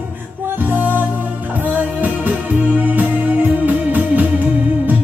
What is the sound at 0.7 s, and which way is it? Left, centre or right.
Music, right.